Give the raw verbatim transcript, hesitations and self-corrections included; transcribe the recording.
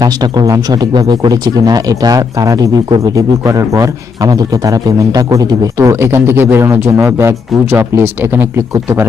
কাজটা করলাম সঠিকভাবে করেছি কিনা, এটা তারা রিভিউ করবে। রিভিউ করার পর আমাদেরকে তারা পেমেন্টটা করে দিবে। তো এখান থেকে বেরোনোর জন্য back to job list এখানে ক্লিক করতে পারেন।